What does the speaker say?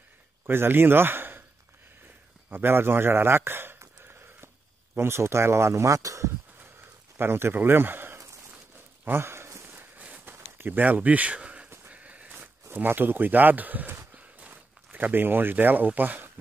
Coisa linda, ó. Uma bela de uma jararaca. Vamos soltar ela lá no mato, para não ter problema. Ó. Que belo bicho. Tomar todo cuidado. Ficar bem longe dela. Opa.